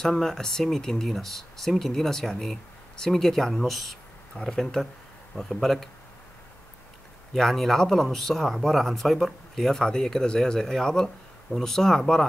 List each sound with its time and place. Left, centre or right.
0.0 s speech: centre
7.3 s speech: centre